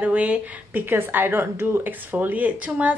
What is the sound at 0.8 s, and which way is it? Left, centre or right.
A woman's voice, right.